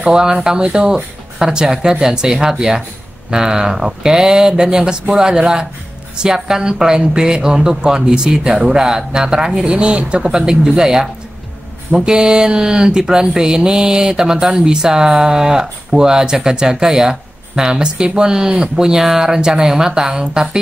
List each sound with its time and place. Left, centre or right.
0.0 s speech: right
11.9 s speech: right